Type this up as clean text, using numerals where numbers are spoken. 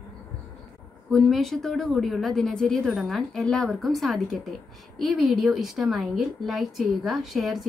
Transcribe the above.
ഉന്മേഷത്തോടു കൂടിയുള്ള ദിനചര്യ തുടങ്ങാൻ എല്ലാവർക്കും സാധിക്കട്ടെ. ഈ വീഡിയോ ഇഷ്ടമായെങ്കിൽ ലൈക്ക് ചെയ്യുക, ഷെയർ.